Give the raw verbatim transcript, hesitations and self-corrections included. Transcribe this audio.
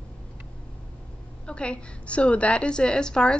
Okay, so that is it as far as